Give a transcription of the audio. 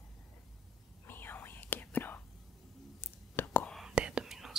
Minha unha quebrou. Tô com um dedo minúsculo.